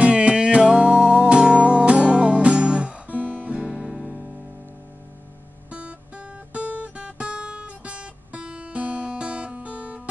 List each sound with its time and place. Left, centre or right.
0.0 s music: right
3.7 s music: centre
5.7 s guitar: right